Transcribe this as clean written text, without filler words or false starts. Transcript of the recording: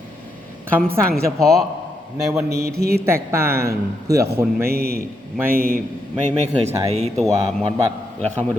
คำสั่งเฉพาะในวันนี้ที่แตกต่างเพื่อคนไม่เคยใช้ตัว Modbus แล้วเข้ามาดู